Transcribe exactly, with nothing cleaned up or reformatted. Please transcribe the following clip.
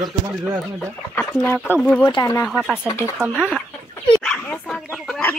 আপোনালোকক বুবু টানা হোৱাৰ পাছত দেখুৱাম হা। এই চাওক, এতিয়া কুকুৰাখিনি।